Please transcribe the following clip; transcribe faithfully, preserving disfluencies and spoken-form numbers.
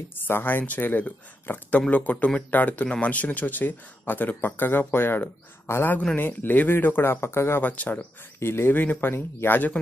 సహాయం చేయలేదు. రక్తంలో కొట్టుమిట్టాడుతున్న మనిషిని చూచి అతడు పక్కగా పోయాడు. అలాగుననే లేవీయుడొకడు ఆ పక్కగా వచ్చాడు. ఈ లేవీయుని పని యాజకుని.